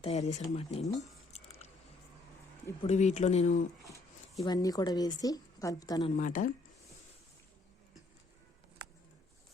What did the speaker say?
తయారు చేశాను అనమాట నేను. ఇప్పుడు వీటిలో నేను ఇవన్నీ కూడా వేసి కలుపుతాను అనమాట.